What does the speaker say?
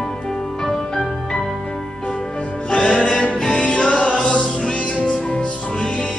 Let it be a sweet, sweet.